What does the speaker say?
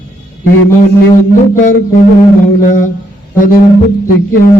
ঈমান নিয়ে অন্ধকার কবর মাওলা, তাদের প্রত্যেককে।